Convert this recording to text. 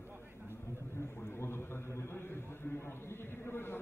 Beaucoup plus pour les gros obstacles de Auteuil, c'est.